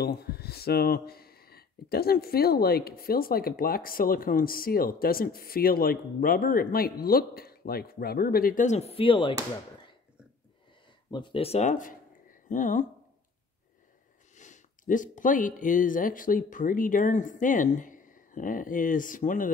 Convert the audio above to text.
So it doesn't feel like, it feels like a black silicone seal. It doesn't feel like rubber. It might look like rubber, but it doesn't feel like rubber. Lift this off. Now, this plate is actually pretty darn thin. That is one of